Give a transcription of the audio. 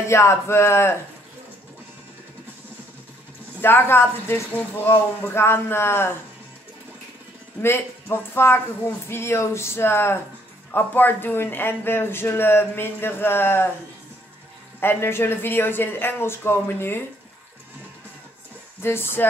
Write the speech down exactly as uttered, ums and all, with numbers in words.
Ja, we... Daar gaat het dus gewoon vooral om. We gaan uh, wat vaker gewoon video's uh, apart doen. En we zullen minder... Uh, en er zullen video's in het Engels komen nu. Dus... Uh,